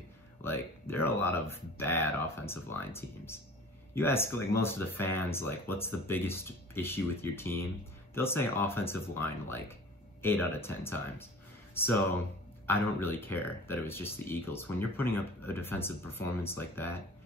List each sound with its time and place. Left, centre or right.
0.4 s speech: centre